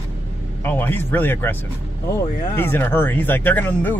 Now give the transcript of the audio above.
Oh, wow, he's really aggressive. Oh, yeah. He's in a hurry. He's like, they're going to move.